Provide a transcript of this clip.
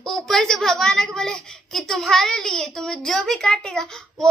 ऊपर से भगवान आके बोले कि तुम्हारे लिए तुम्हें जो भी काटेगा वो।